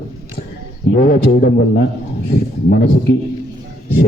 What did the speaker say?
యోగా చేయడం వలన మనసుకి.